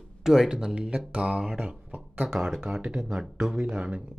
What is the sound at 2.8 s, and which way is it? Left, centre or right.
Speech, centre.